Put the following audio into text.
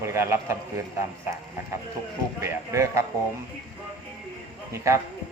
บริการรับทำเกินตามสั่งนะครับ ทุกรูปแบบเด้อครับผม นี่ครับ